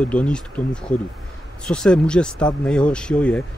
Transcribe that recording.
Donést k tomu vchodu. Co se může stát nejhoršího je,